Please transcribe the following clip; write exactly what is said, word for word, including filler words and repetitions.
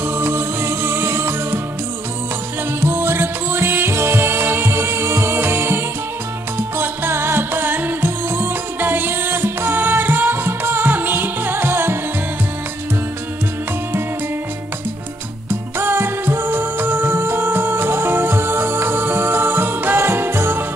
Duh lembur kuring, Kota Bandung dayeuh karang pamidangan. Bandung, Bandung.